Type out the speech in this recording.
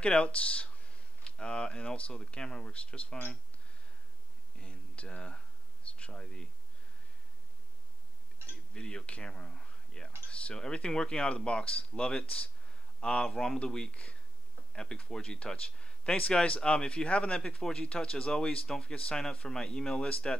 It out. And also the camera works just fine. And let's try the video camera. Yeah, so everything working out of the box. Love it. ROM of the week, Epic 4G Touch. Thanks, guys. If you have an Epic 4G Touch, as always, don't forget to sign up for my email list at